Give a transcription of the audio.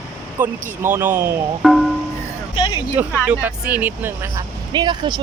กลกิโมโน ก็คือยิ้มร้าน ดูเป๊ปซี่นิดนึงนะคะ นี่ก็คือชุด